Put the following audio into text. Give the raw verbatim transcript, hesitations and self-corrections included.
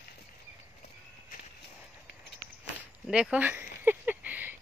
देखो।